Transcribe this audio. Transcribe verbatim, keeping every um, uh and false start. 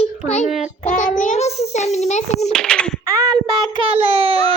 Bana Pataklayamazsın sen beni. Ben seni buraya. Al bakalım.